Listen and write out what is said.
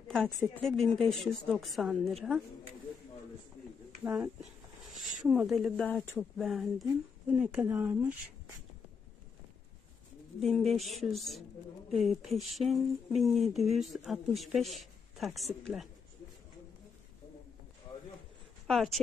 Taksitli 1590 lira. Ben şu modeli daha çok beğendim. Bu ne kadarmış? 1500 peşin, 1765 taksitle. Arçelik.